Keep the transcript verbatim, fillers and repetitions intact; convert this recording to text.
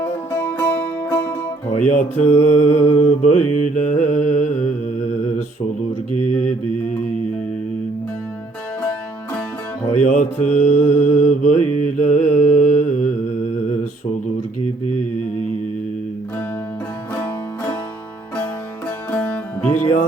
Hayatı böyle solur gibiyim. Hayatı böyle solur gibiyim. Bir